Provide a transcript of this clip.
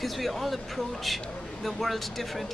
Because we all approach the world differently.